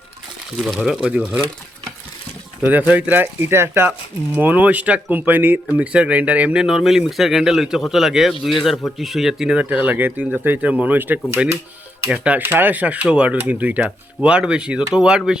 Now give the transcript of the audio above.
দিবা হলো, ওই দিবা হলো। তো দেখো, এটা একটা মনোস্টাক কোম্পানির মিক্সার গ্রাইন্ডার। এমনি normally mixer grinder লইতে কত লাগে? 2000, 2500 ইয়া 3000 টাকা লাগে। তিন দেখো, এটা মনোস্টাক কোম্পানির একটা 750 ওয়ার্ডের, কিন্তু এটা ওয়ার্ড বেশি, যত ওয়ার্ড বেশি।